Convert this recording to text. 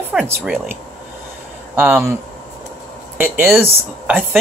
Difference, really. It is, I think.